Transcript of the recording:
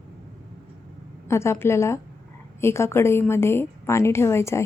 आता आपल्याला एका कढईमध्ये पाणी ठेवायचं आहे.